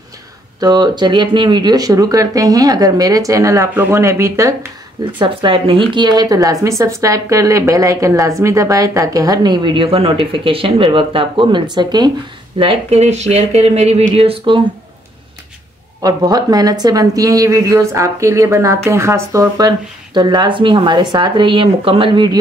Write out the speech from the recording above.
तो चलिए अपनी वीडियो शुरू करते हैं। अगर मेरे चैनल आप लोगों ने अभी तक सब्सक्राइब नहीं किया है तो लाजमी सब्सक्राइब कर ले, बेल आइकन लाजमी दबाए ताकि हर नई वीडियो का नोटिफिकेशन बर वक्त आपको मिल सके। लाइक करें, शेयर करें मेरी वीडियोस को। और बहुत मेहनत से बनती हैं ये वीडियोस, आपके लिए बनाते हैं ख़ास तौर पर, तो लाजमी हमारे साथ रहिए मुकम्मल वीडियो।